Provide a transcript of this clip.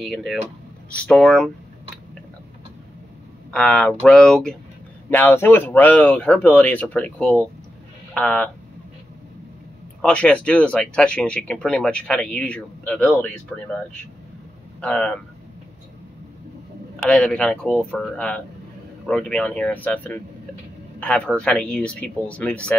You can do. Storm, Rogue. Now, the thing with Rogue, her abilities are pretty cool. All she has to do is, like, touch you, and she can pretty much kind of use your abilities, pretty much. I think that'd be kind of cool for Rogue to be on here and stuff, and have her kind of use people's movesets.